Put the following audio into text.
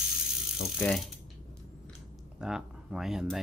Ok. Đó, ngoại hình đây.